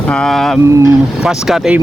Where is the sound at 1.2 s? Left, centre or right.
Centre.